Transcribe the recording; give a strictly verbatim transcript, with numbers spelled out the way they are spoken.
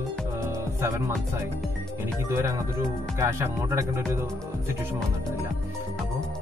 Seven months ആയി. എനിക്ക് ഇതുവരെ അങ്ങനത്തെ ഒരു ക്യാഷ് അങ്ങോട്ട് അടക്കേണ്ട ഒരു സിറ്റുവേഷൻ വന്നിട്ടില്ല. അപ്പോൾ.